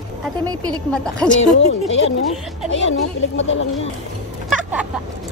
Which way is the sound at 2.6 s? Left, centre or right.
Left.